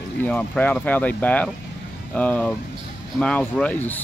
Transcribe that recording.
You know, I'm proud of how they battle. Miles Ray is a